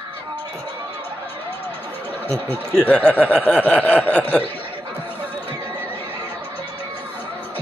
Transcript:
Yeah.